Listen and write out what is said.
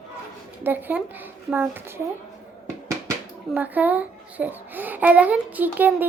দেখেন মাখছে, মাখা শেষ। এই দেখেন চিকেন।